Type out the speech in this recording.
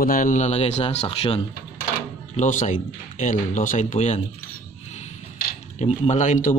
Na lalagay sa suction. Low side, L, low side po yan. Yung malaking tubo.